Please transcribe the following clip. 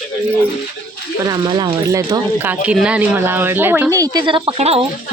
पण आम्हाला आवडलाय तो, काकींना आणि मला आवडलाय तो. इथे जरा पकडा हो.